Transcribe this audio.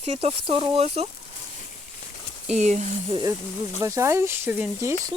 фітофторозу. І вважаю, що він дійсно.